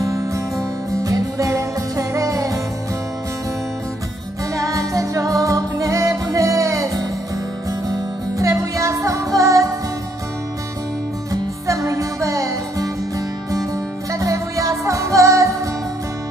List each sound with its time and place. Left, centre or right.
0.0 s music: right
4.6 s music: right
11.6 s music: right
14.1 s music: right